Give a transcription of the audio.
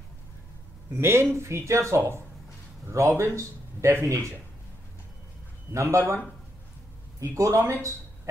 Main features of Robbins definition. Number 1, economics.